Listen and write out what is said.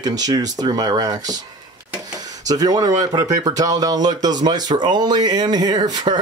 And choose through my racks. So if you're wondering why I put a paper towel down, look, those mice were only in here for